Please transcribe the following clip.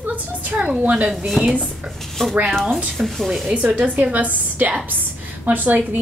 Let's just turn one of these around completely. So it does give us steps, much like the